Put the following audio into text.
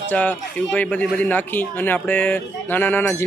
એવું કંઈ બધી બધી નાખી અને આપણે નાના નાના.